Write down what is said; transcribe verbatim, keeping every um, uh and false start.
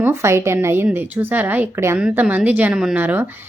Five ten అయ్యింది. చూసారా ఇక్కడ ఎంతమంది జనం ఉన్నారో.